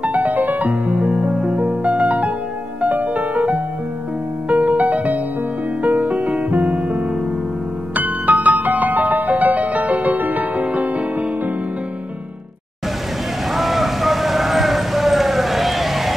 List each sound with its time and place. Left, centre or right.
0.0 s music: right
0.7 s music: right
13.5 s vehicle: centre